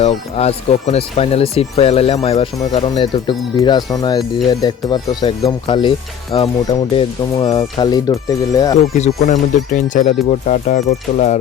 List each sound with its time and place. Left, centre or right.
0.0 s speech: centre
9.2 s speech: left